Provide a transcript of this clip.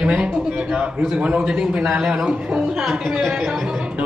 ไหม โอเคครับ รู้สึกว่าน้องจะนิ่งไปนานแล้วน้อง พุงหายไปแล้ว